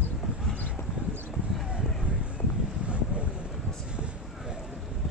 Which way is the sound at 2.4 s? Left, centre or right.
Left.